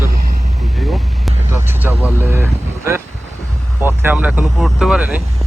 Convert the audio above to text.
View. এটা হচ্ছে জাবালে নূরের পথে, আমরা এখন উপর উঠতে পারিনি।